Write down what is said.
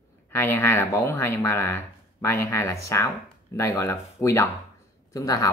2 nhân 2 là 4, 2 nhân 3 là 3 nhân 2 là 6. Đây gọi là quy đồng. Chúng ta học.